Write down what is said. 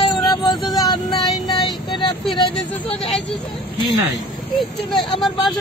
ওরা বলছে যে আর নাই নাই করে ফিরাই দিচ্ছে, চলে আসিছে। কি নাই? কিচ্ছু নাই আমার বাসা।